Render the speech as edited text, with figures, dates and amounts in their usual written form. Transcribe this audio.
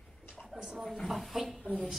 ご質問、はい、お願いし